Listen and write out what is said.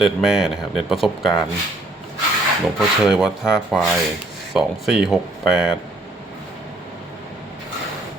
ด็จแม่นะครับเหรียญประสบการณ์ หลวงพ่อเชยวัดท่าควาย2468